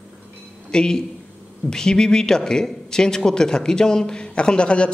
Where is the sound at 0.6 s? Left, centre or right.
Centre.